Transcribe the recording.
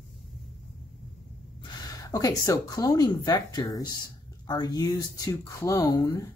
Okay, so cloning vectors are used to clone